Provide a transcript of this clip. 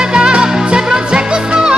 Dál, přebrod řeku.